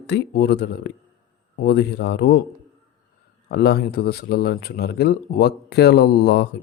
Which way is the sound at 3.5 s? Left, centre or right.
Left.